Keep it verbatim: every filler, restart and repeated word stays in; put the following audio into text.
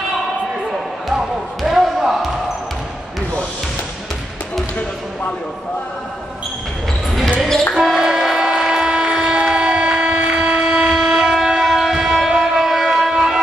Ide, ide, ide!